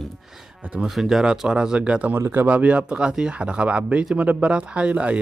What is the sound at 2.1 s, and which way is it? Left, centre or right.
Speech, right.